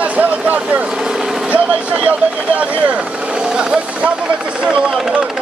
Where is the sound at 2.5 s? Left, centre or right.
Right.